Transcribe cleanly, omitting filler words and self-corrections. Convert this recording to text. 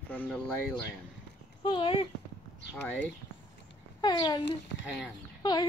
From the Leyland. High. High. Hand. Hand. High.